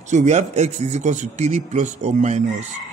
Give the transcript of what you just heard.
So we have x is equal to 3 plus or minus.